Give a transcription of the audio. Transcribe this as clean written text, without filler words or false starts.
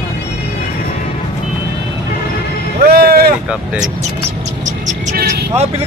Kani kapte.